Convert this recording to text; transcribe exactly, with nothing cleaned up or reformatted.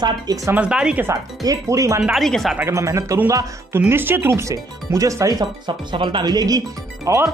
साथ, एक समझदारी के साथ, एक पूरी ईमानदारी के साथ अगर मैं मेहनत करूंगा तो निश्चित रूप से मुझे सही सफलता मिलेगी। और।